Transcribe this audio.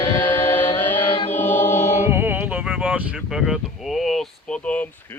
Голови ваші перед Господом.